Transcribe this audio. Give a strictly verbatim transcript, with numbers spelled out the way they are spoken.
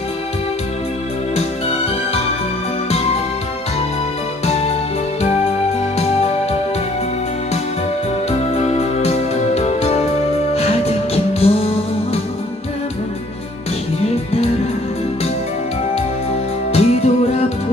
하득히 머나먼 길을 따라 뒤돌아보.